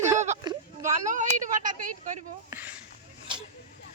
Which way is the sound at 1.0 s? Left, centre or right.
Right.